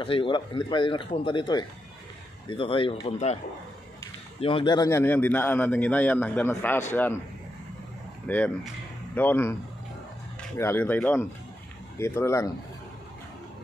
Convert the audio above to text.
Kasi wala, hindi pa tayo nakapunta dito eh. Dito tayo pupunta. Yung hagdanan yan, yung dinaan natin ginayan, hagdanan sa taas yan. Then, doon. Galing tayo doon. Dito na lang.